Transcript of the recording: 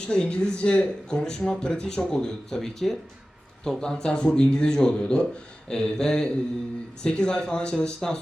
İngilizce konuşma pratiği çok oluyordu tabii ki. Toplantılar full İngilizce oluyordu. Ve 8 ay falan çalıştıktan